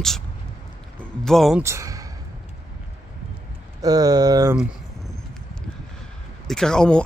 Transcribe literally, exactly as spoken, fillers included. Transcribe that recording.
Want uh, ik krijg allemaal